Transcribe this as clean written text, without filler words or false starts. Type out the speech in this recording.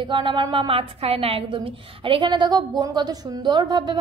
কারণ আমার মা মাছ খায় না একদমই। আর এখানে দেখো বোন কত সুন্দরভাবে।